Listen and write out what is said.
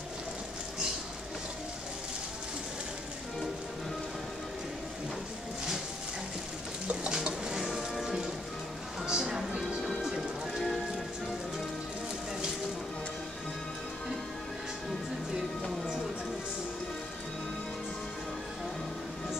好像你自己做的。